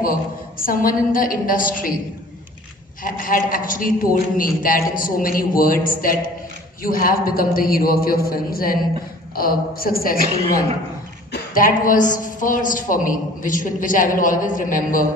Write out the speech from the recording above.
Someone in the industry had actually told me that in so many words that you have become the hero of your films and a successful one. That was first for me, which I will always remember.